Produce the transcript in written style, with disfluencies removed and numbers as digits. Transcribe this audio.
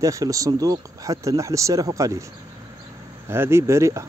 داخل الصندوق حتى النحل السارح قليل. هذه بريئة.